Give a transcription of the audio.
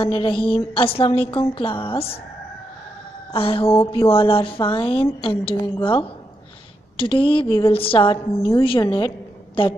Rahim. Assalamu alaikum class. I hope you all are fine and doing well. Today we will start new unit that